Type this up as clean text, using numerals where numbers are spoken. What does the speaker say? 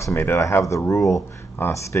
I have the rule stated.